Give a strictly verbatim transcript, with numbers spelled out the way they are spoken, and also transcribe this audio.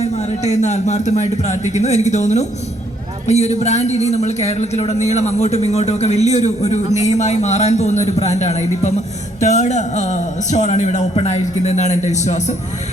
മാറട്ടെ എന്ന് ആത്മാർത്ഥമായിട്ട് പ്രാർത്ഥിക്കുന്നു. എനിക്ക് തോന്നുന്നു, ഈ ഒരു ബ്രാൻഡ് ഇനി നമ്മൾ കേരളത്തിലുടനീളം അങ്ങോട്ടും ഇങ്ങോട്ടും ഒക്കെ വലിയൊരു ഒരു നെയിമായി മാറാൻ പോകുന്ന ഒരു ബ്രാൻഡാണ്. ഇതിപ്പം തേർഡ് സ്റ്റോറാണ് ഇവിടെ ഓപ്പൺ ആയിരിക്കുന്നതെന്നാണ് എന്റെ വിശ്വാസം.